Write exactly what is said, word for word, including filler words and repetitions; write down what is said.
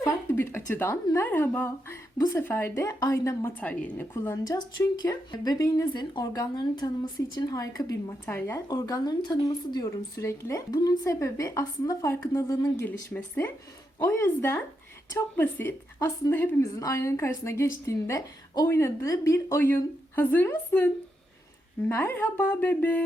Farklı bir açıdan merhaba. Bu sefer de ayna materyalini kullanacağız. Çünkü bebeğinizin organlarını tanıması için harika bir materyal. Organlarını tanıması diyorum sürekli. Bunun sebebi aslında farkındalığının gelişmesi. O yüzden çok basit. Aslında hepimizin aynanın karşısına geçtiğinde oynadığı bir oyun. Hazır mısın? Merhaba bebek.